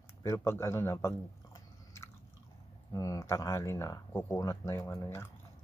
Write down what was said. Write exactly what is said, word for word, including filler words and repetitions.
Pero pag ano na, pag mm, tanghali na, kukunat na yung ano niya.